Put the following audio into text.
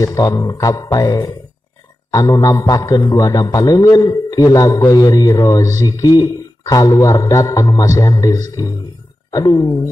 Ton kapai anu nampakeun dua dampa leungeun ila ghairi roziki kaluar dat anu masihan rezeki. Aduh.